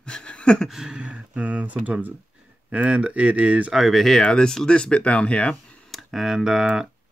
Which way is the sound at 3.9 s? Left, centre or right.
Centre.